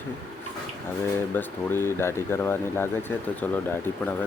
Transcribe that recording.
હવે બસ થોડી દાઢી કરવાની લાગે છે, તો ચલો દાઢી પણ હવે.